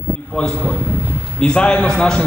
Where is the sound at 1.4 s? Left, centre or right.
Left.